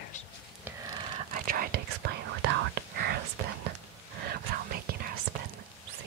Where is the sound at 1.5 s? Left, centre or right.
Right.